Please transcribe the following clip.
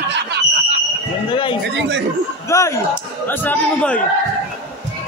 Ganda guys. Guy! Ano sabi mo, guy?